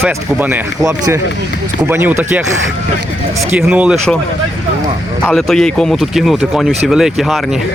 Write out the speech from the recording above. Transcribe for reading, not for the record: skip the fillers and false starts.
Фест кубани. Хлопці кубанів таких скигнули, що. Але то є й кому тут кигнути. Коні всі великі, гарні.